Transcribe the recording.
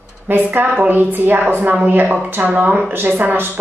Mestská polícia oznamuje občanom, že sa na